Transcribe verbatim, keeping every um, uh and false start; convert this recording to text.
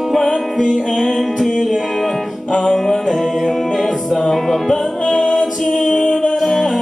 What we aim to do. Our name is our badge.